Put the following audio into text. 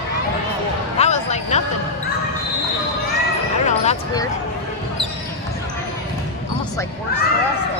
That was like nothing. I don't know, that's weird. Almost like worse for us though.